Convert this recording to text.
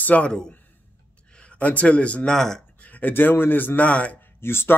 Subtle until it's not. And then when it's not, you start.